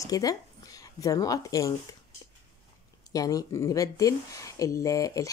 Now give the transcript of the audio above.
كده the نقط ink، يعني نبدل.